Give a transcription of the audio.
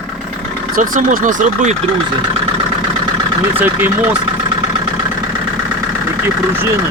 Це все можна зробити, друзі. Дивіться, який мост, які пружини.